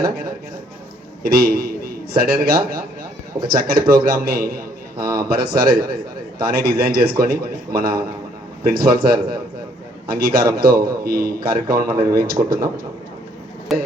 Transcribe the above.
ఇది సడన్ గా ఒక చక్కటి ప్రోగ్రామ్ని భరత్ సార్ తానే డిజైన్ చేసుకొని మన ప్రిన్సిపాల్ సార్ అంగీకారంతో ఈ కార్యక్రమాన్ని మనం నిర్వహించుకుంటున్నాం.